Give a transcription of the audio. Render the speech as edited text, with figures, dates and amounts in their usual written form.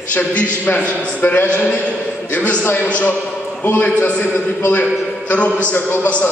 Ще більш-менш збережений. І ми знаємо, що були часи тоді, коли тернопільська колбаса.